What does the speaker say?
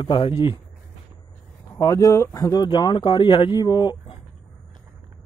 है जी। आज जो जानकारी है जी वो।